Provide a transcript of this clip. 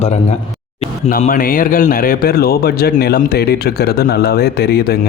பாருங்க. நம்ம நேயர்கள் நிறைய பேர் லோ பட்ஜெட் நிலம் தேடிட்டு இருக்கிறது நல்லாவே தெரியுதுங்க.